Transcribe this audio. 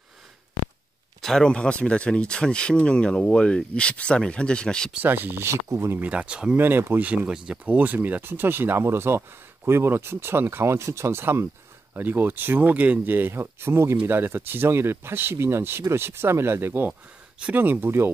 자, 여러분 반갑습니다. 저는 2016년 5월 23일 현재 시간 14시 29분입니다. 전면에 보이시는 것이 이제 보호수입니다. 춘천시 남으로서 고유번호 춘천 강원 춘천 3 그리고 주목에 이제 주목입니다. 그래서 지정일을 82년 11월 13일 날 되고 수령이 무려.